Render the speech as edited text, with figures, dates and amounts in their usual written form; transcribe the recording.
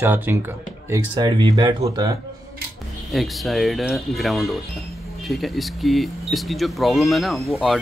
Charging का। एक side we bat होता है, एक साइड ग्राउंड होता है, ठीक है। इसकी जो प्रॉब्लम है ना वो।